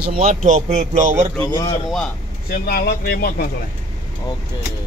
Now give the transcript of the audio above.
Semua double blower dingin semua. Central lock remote, Mas Soleh. Oke.